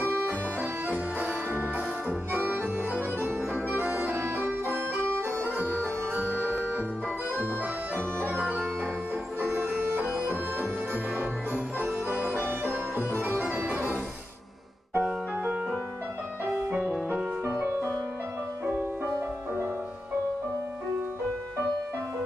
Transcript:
(no speech)